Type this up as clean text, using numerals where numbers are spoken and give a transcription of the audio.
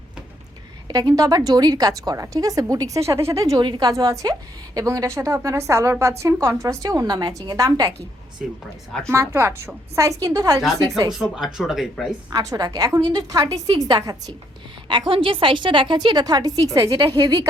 এটা কিন্তু আবার জরির কাজ করা, ঠিক আছে? বুটিক্সের সাথে সাথে জরির কাজও আছে এবং এটার সাথে আপনারা সালোয়ার পাচ্ছেন কন্ট্রাস্টে, ওড়না ম্যাচিং এ। দামটা কি? Same price, 800। মাত্র 800। সাইজ কিন্তু 36 সাইজ। সব 800 টাকাই প্রাইস। 800 টাকা। এখন কিন্তু 36 দেখাচ্ছি। এখন যে সাইজটা দেখাচ্ছি এটা 36 সাইজ, এটা হেভি।